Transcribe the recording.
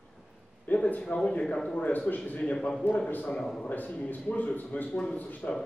Это технология, которая с точки зрения подбора персонала в России не используется, но используется в Штатах.